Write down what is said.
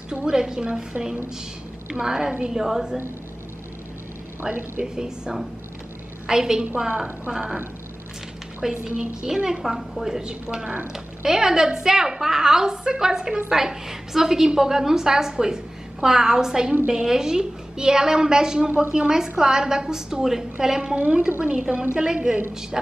Costura aqui na frente, maravilhosa. Olha que perfeição. Aí vem com a coisinha aqui, né? Com a coisa de pôr na... Ei, meu Deus do céu! Com a alça, quase que não sai. A pessoa fica empolgada, não sai as coisas. Com a alça em bege. E ela é um beijinho um pouquinho mais claro da costura. Então ela é muito bonita, muito elegante. Dá